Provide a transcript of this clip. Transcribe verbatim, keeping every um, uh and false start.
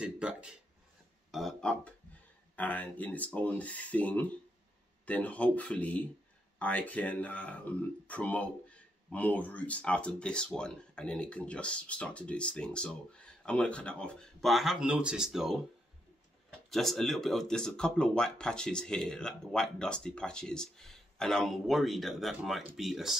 Back uh, up and in its own thing, then hopefully I can um, promote more roots out of this one, and then it can just start to do its thing. So I'm gonna cut that off. But I have noticed though, just a little bit of, there's a couple of white patches here, like white dusty patches, and I'm worried that that might be a